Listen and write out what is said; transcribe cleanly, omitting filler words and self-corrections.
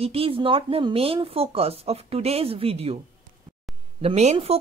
It is not the main focus of today's video. The main focus